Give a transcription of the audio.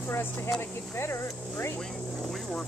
For us to have it get better, great. We were.